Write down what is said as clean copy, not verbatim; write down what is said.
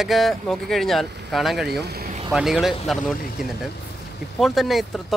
ഇതൊക്കെ നോക്കിക്കഴിഞ്ഞാൽ കാണാൻ കഴിയും പണികൾ നടന്നുകൊണ്ടിരിക്കുന്നുണ്ട്. ഇപ്പോൾ തന്നെ ഇത്രത്തോളം.